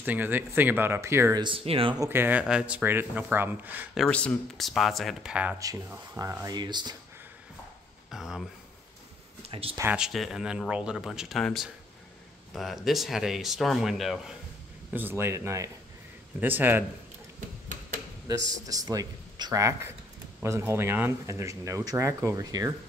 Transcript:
Thing about up here is, you know, okay, I sprayed it, no problem. There were some spots I had to patch, you know, I just patched it and then rolled it a bunch of times. But this had a storm window. This was late at night. This had this like track wasn't holding on, and there's no track over here.